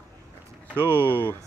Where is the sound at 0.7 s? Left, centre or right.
Right.